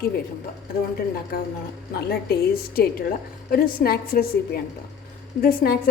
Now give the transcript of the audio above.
വരുമ്പോൾ അതുകൊണ്ട് ഉണ്ടാക്കാവുന്ന നല്ല ടേസ്റ്റി ആയിട്ടുള്ള ഒരു സ്നാക്സ് റെസിപ്പിയാണ് കേട്ടോ. ഇത് സ്നാക്സ്.